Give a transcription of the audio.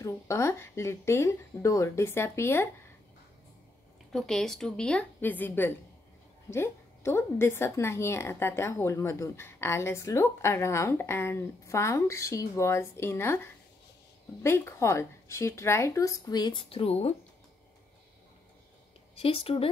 Through a little door. Disappear to cease to be a visible. म्हणजे तो दिसत नाही आहे आता त्या होलमधून. Alice looked around and found she was in a big hall. She tried to squeeze through. She stood.